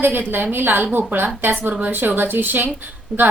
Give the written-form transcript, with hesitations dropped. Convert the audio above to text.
घेतलाय मी लाल भोपळा, त्याचबरोबर शेवगाची शेंग,